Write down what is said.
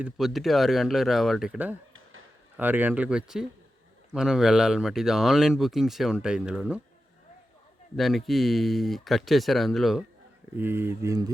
ఇది పొద్దుటే 6 గంటలకు రావాలంటే ఇక్కడ 6 గంటలకు వచ్చి మనం వెళ్ళాలన్నమాట. ఇది ఆన్లైన్ బుకింగ్సే ఉంటాయి ఇందులోను. దానికి కట్ చేశారు అందులో ఈ దీనిది.